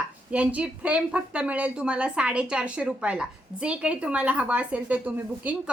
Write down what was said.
यांची फ्रेम फक्त मिळेल तुम्हाला 450 रुपयाला. जे काही तुम्हाला हवं असेल ते तुम्ही बुकिंग.